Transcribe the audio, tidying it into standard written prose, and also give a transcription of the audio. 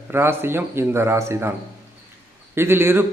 ராசியும் இந்த ராசிதான். இதில்.